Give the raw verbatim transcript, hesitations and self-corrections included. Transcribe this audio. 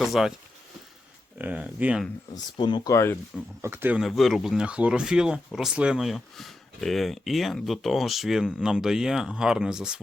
Сказати. Е, Він спонукає активне вироблення хлорофілу рослиною. Е, І до того ж він нам дає гарне засвоєння.